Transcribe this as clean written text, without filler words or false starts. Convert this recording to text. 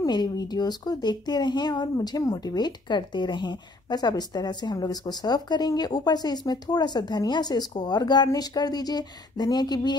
मेरी वीडियोस को देखते रहें और मुझे मोटिवेट करते रहें। बस अब इस तरह से हम लोग इसको सर्व करेंगे। ऊपर से इसमें थोड़ा सा धनिया से इसको और गार्निश कर दीजिए। धनिया की भी।